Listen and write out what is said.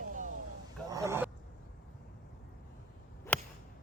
감사합니다.